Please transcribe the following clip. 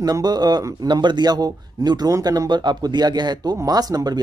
Number दिया हो, neutron का नंबर आपको दिया गया है, तो मास नंबर भी।